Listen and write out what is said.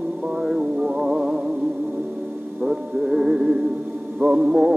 By one, the days, the